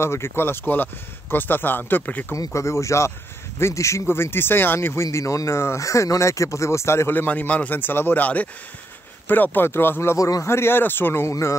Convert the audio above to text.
Perché qua la scuola costa tanto e perché comunque avevo già 25-26 anni, quindi non è che potevo stare con le mani in mano senza lavorare. Però poi ho trovato un lavoro, una carriera, sono un